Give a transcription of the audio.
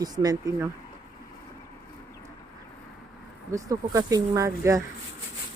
Gusto ko kasing mag